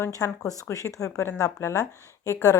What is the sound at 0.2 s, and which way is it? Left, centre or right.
A woman's voice, left.